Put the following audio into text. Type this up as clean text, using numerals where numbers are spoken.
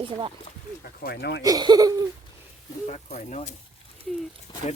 ใช่ปะ ปลาข่อยน้อย ปลาข่อยน้อย